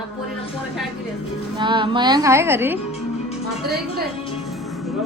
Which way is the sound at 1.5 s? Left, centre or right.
Centre.